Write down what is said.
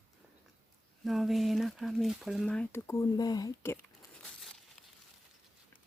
นอร์เวย์นะคะ มีผลไม้ตระกูลแบร์ให้เก็บ